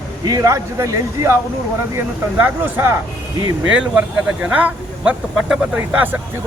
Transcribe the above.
ಈ ರಾಜ್ಯದಲ್ಲಿ LG Havanur ವರದಿಯನ್ನು ತಂದಾಗಲೂ ಸಹ ಈ ಮೇಲ್ವರ್ಗದ ಜನ ಮತ್ತು ಪಟ್ಟಭದ್ರ ಹಿತಾಸಕ್ತಿಗಳು.